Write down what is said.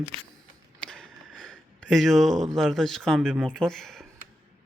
Peugeot'larda çıkan bir motor.